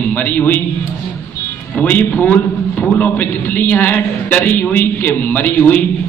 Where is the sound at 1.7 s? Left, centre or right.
Left.